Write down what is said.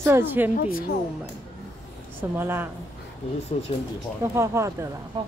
色铅笔入门，什么啦？不是色铅笔画，要画画的啦，画。